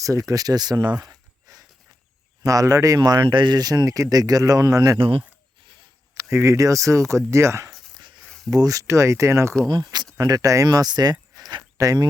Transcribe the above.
Request చేస్తున్నా. Already మానిటైజేషన్కి దగ్గరలో ఉన్నా నేను. ఈ వీడియోస్ కొద్దిగా బూస్ట్ అయితే నాకు, అంటే టైం వస్తే టైమింగ్.